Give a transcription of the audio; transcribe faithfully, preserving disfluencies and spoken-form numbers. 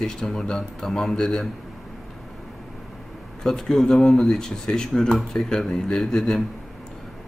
Seçtim buradan. Tamam dedim. Katı gövdem olmadığı için seçmiyorum. Tekrardan ileri dedim.